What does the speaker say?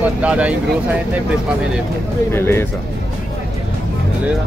Quantidade aí em grosso, a gente tem preço pra vender. Beleza. Beleza?